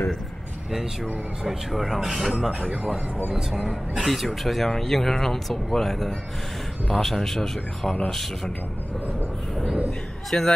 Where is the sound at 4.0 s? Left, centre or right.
Centre.